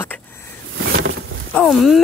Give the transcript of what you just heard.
Oh,